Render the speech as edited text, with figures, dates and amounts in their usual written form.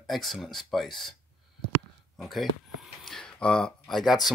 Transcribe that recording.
Excellent spice. Okay. I got some.